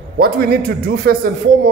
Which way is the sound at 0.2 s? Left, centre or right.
Right.